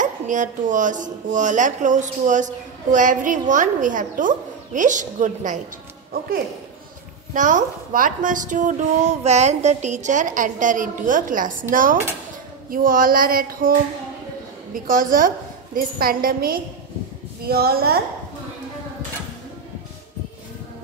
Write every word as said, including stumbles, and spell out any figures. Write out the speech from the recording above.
Near to us, who all are close to us, to everyone we have to wish good night. Okay. Now, what must you do when the teacher enter into your class? Now, you all are at home because of this pandemic. We all are.